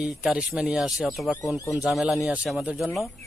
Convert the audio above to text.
কারিশমা নিয়ে আসে অথবা কোন কোন ঝামেলা নিয়ে আসে আমাদের জন্য।